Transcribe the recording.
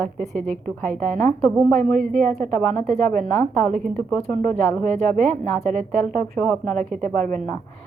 লাগতেছে যে একটু খাই, তাই না? তো বোম্বাই মরিচ দিয়ে আচারটা বানাতে যাবেন না, তাহলে কিন্তু প্রচণ্ড জাল হয়ে যাবে, আচারের তেলটা সহ আপনারা খেতে পারবেন না।